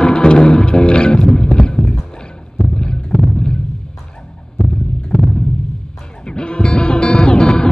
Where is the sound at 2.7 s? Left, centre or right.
Left.